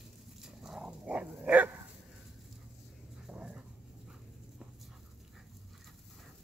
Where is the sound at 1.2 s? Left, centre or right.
Right.